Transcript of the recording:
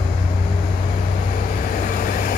(no speech)